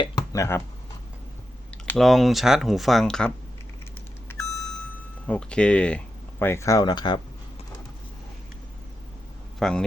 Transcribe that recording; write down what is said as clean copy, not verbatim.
นะครับ ลองชาร์จหูฟังครับ โอเค ไฟเข้านะครับ ฝั่ง